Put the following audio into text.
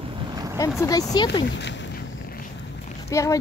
МЦД Сетунь. Первый.